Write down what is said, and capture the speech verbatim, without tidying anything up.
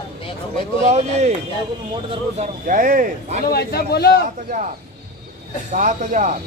बाबू जी। क्या है? बोलो भाई साहब, बोलो। सात हजार, सात हजार।